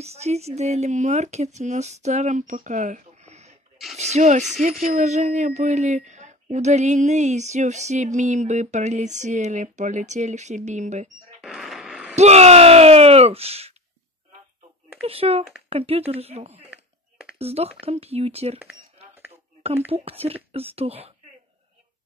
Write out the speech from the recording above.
Запустить Daily Market на старом ПК. Все приложения были удалены, и все бимбы пролетели, полетели все бимбы. Пуш! И все, компьютер сдох. Сдох компьютер. Компьютер сдох.